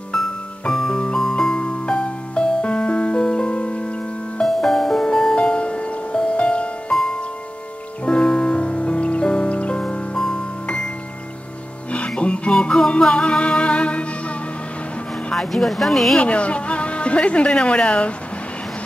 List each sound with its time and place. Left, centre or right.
0.1 s music: centre; by 4.0 s left
4.4 s music: centre
8.0 s music: centre
10.1 s music: centre
12.2 s music: left
15.3 s speech: centre
16.2 s speech: left